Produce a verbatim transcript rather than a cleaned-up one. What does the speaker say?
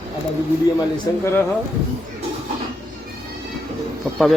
આ બાજુ ગુડીયામાં લેસન કરે હ. પપ્પા.